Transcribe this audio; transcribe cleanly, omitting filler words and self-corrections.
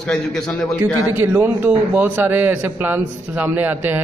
उसका education level क्या है? क्योंकि देखिए लोन तो बहुत सारे ऐसे प्लान सामने आते हैं।